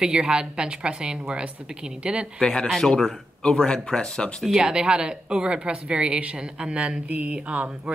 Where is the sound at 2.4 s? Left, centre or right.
Centre.